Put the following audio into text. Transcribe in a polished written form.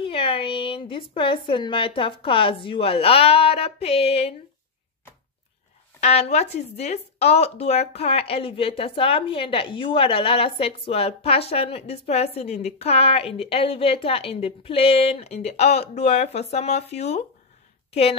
Hearing this person might have caused you a lot of pain. And what is this? Outdoor car elevator. So I'm hearing that you had a lot of sexual passion with this person in the car, in the elevator, in the plane, in the outdoor for some of you. Okay,